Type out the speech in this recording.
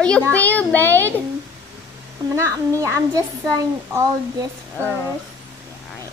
Are you being made? I'm not me. I'm just saying all this first.